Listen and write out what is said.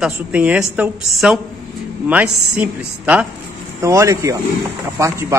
Sul tem esta opção mais simples, tá? Então olha aqui, ó, a parte de baixo.